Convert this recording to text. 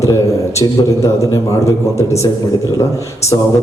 ಅಂದರೆ ಚೇಂಬರಿಂದ ಅದನ್ನೇ ಮಾಡಬೇಕು ಅಂತ ಡಿಸೈಡ್ ಮಾಡಿದ್ರಲ್ಲ, ಸೊ ಅವತ್ತು.